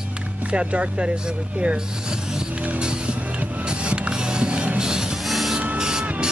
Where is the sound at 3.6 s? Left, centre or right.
Right.